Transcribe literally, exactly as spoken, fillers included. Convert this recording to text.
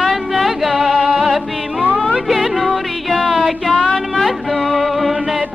Αγάπη μου καινούρια κι αν μας δούνε.